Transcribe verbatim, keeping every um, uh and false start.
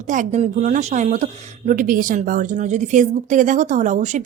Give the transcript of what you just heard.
একদমই ভুলো না সময় মতো নোটিফিকেশান পাওয়ার জন্য। যদি ফেসবুক থেকে দেখো, তাহলে অবশ্যই।